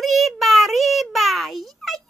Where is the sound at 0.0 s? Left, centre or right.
Centre.